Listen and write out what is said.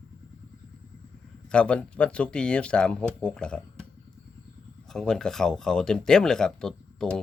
ครับวันศุกร์ที่23 66ล่ะครับ ของเพิ่นก็เข้าเต็มๆเลยครับตัวตรง